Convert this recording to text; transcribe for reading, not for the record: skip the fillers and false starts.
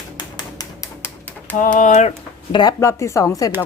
พอ แรปรอบที่สองเสร็จเรา